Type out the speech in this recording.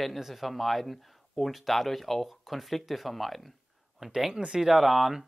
Vermeiden und dadurch auch Konflikte vermeiden. Und denken Sie daran,